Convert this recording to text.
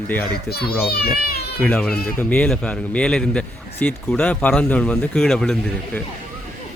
அடித்த சூறாவளியில் கீழே விழுந்திருக்கு. மேலே பாருங்க, மேலே இருந்த சீட் கூட பறந்தவன் வந்து கீழே விழுந்திருக்கு.